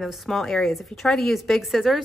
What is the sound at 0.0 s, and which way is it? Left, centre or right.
Speech, centre.